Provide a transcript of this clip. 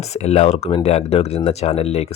എല്ലാവർക്കും എന്റെ agro green എന്ന ചാനലിലേക്ക്.